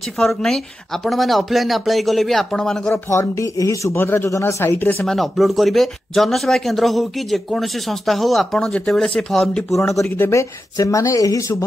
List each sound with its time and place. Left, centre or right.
0.2 s speech: centre
3.1 s speech: left
3.9 s a man's voice: left
4.3 s speech: left
5.0 s speech: centre
9.8 s speech: left